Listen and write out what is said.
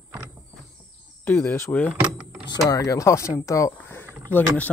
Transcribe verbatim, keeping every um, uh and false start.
Do this with. Sorry, I got lost in thought. Looking at something.